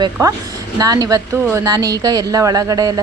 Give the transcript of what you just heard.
ನಾನಿವತ್ತು ಈಗ ಎಲ್ಲ ಒಳಗಡೆ ಎಲ್ಲ.